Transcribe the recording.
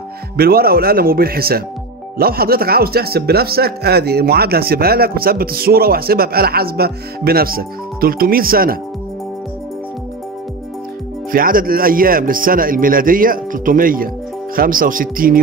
بالورقة والقلم وبالحساب. لو حضرتك عاوز تحسب بنفسك ادي المعادلة هسيبها لك وثبت الصورة واحسبها بآلة حاسبة بنفسك. 300 سنة في عدد الأيام للسنة الميلادية 365.